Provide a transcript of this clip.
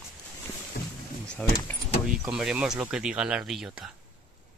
Vamos a ver, hoy comeremos lo que diga la ardillota.